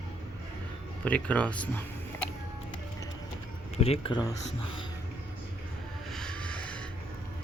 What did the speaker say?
Прекрасно. Прекрасно.